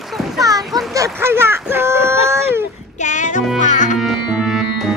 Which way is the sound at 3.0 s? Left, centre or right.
Left.